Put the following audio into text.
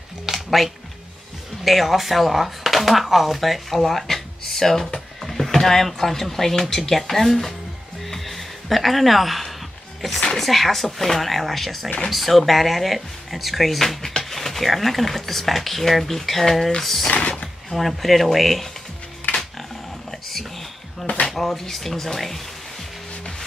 Like, they all fell off. Well, not all, but a lot. So now I'm contemplating to get them. But I don't know. It's a hassle putting on eyelashes. Like, I'm so bad at it. It's crazy. Here, I'm not going to put this back here because I want to put it away. Let's see. I'm going to put all these things away.